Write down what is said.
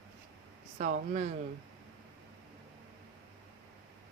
21